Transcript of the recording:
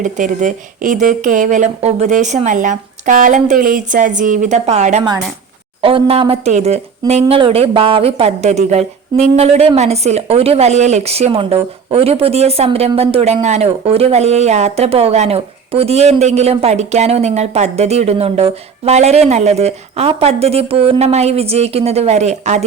പ്പെടുത്തരുത്. ഇത് കേവലം ഉപദേശമല്ല, കാലം തെളിയിച്ച ജീവിത പാഠമാണ്. ഒന്നാമത്തേത്, നിങ്ങളുടെ ഭാവി പദ്ധതികൾ. നിങ്ങളുടെ മനസ്സിൽ ഒരു വലിയ ലക്ഷ്യമുണ്ടോ? ഒരു പുതിയ സംരംഭം തുടങ്ങാനോ, ഒരു വലിയ യാത്ര പോകാനോ, പുതിയ എന്തെങ്കിലും പഠിക്കാനോ നിങ്ങൾ പദ്ധതി ഇടുന്നുണ്ടോ? വളരെ നല്ലത്. ആ പദ്ധതി പൂർണ്ണമായി വിജയിക്കുന്നത് വരെ.